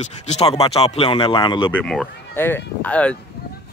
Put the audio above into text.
Just talk about y'all play on that line a little bit more.